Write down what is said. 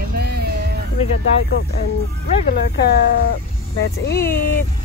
We got Diet Coke and regular Coke. Let's eat.